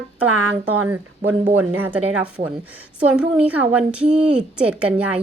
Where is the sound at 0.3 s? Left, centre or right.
Right.